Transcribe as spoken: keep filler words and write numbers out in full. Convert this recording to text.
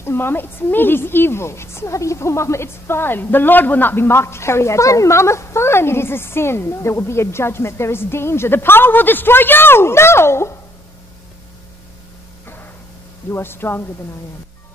Mama, it's me. It is evil. It's not evil, Mama. It's fun. The Lord will not be mocked, Harrietta. Fun, Mama, fun. It is a sin. No. There will be a judgment. There is danger. The power will destroy you! No! You are stronger than I am.